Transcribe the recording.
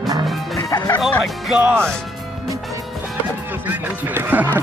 Oh my god!